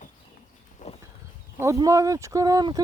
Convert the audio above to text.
Odmawiać koronkę.